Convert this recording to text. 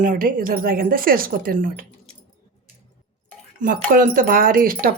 ನೋಡಿರಿ, ಇದ್ರದಾಗಿಂದ ಸೇರಿಸ್ಕೊತೀನಿ ನೋಡಿರಿ. ಮಕ್ಕಳಂತೂ ಭಾರಿ ಇಷ್ಟ.